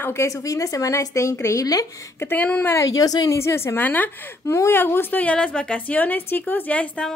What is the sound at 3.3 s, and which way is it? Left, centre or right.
Speech, left.